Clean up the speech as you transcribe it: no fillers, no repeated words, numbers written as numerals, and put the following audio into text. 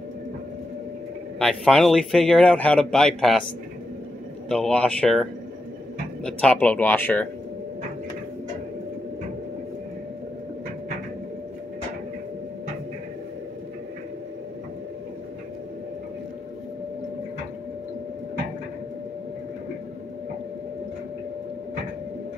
I finally figured out how to bypass the washer, the top load washer.